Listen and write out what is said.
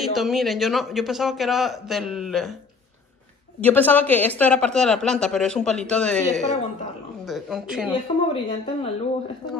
Miren, yo pensaba que era del... Yo pensaba que esto era parte de la planta, pero es un palito de... Sí, es para aguantarlo. De un chino. Y es como brillante en la luz. Esto.